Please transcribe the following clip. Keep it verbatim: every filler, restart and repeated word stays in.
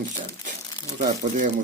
Концепт. Ну, зараз подивимося.